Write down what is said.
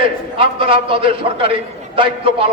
আপনারা আপনাদের সরকারি দায়িত্ব পালন।